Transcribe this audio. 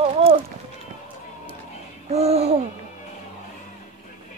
Oh.